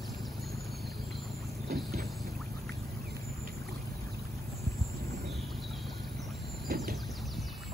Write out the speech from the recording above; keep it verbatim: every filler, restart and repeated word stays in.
(no speech)